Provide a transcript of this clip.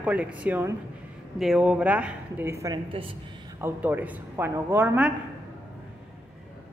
Colección de obra de diferentes autores. Juan O'Gorman.